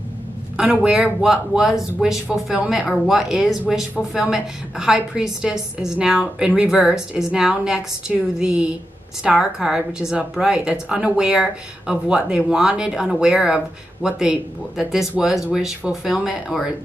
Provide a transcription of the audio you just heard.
Unaware what was wish fulfillment or what is wish fulfillment. The High Priestess is now in reversed, is now next to the Star card, which is upright. That's unaware of what they wanted, unaware of that this was wish fulfillment, or